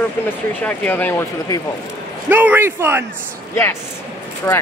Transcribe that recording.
Of the Mystery Shack, do you have any words for the people? No refunds! Yes, correct.